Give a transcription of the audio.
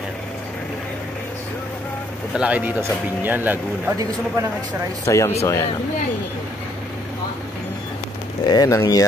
Punta lang kayo dito sa Biñan, Laguna. Oh, di gusto mo pa ng extra rice? Sa Yamso, ayan. Eh, nangyari.